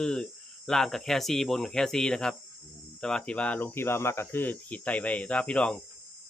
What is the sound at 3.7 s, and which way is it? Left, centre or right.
Speech, left.